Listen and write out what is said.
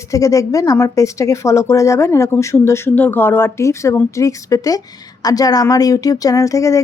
থেকে দেখবেন, আমার পেজটাকে ফলো করে যাবেন এরকম সুন্দর সুন্দর ঘরোয়া টিপস এবং ট্রিক্স পেতে। আর যারা আমার ইউটিউব চ্যানেল থেকে